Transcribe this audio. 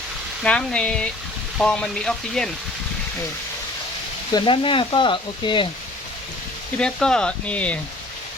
น้ำในคลองมันมีออกซิเจน นี่ ส่วนด้านหน้าก็โอเค พี่เพชรก็นี่